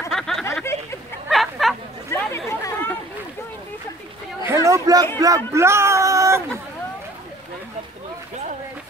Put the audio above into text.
Hello, vlog, vlog, vlog!